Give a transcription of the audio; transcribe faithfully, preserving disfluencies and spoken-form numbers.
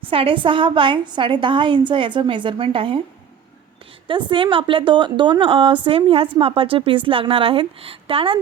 साडेसहा बाय साडेदहा इंच याचं मेजरमेंट आहे. तर सेम आपल्या दो दोन सेम ह्याच मापाचे पीस लागणार आहेत. त्यानंतर.